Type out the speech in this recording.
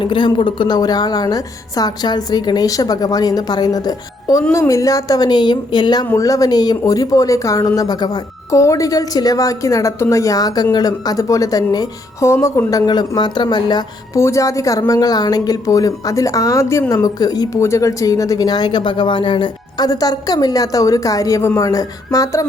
അനുഗ്രഹം കൊടുക്കുന്ന ഒരാളാണ് സാക്ഷാൽ ശ്രീ ഗണേശ ഭഗവാൻ എന്ന് പറയുന്നത്. ഒന്നുമില്ലാത്തവനെയും എല്ലാം ഉള്ളവനെയും ഒരുപോലെ കാണുന്ന ഭഗവാൻ. കോടികൾ ചിലവാക്കി നടത്തുന്ന യാഗങ്ങളും അതുപോലെ തന്നെ ഹോമകുണ്ടങ്ങളും മാത്രമല്ല പൂജാതി കർമ്മങ്ങളാണെങ്കിൽ പോലും അതിൽ ആദ്യം നമുക്ക് ഈ പൂജകൾ ചെയ്യുന്നത് വിനായക ഭഗവാനാണ്. അത് തർക്കമില്ലാത്ത ഒരു കാര്യവുമാണ്.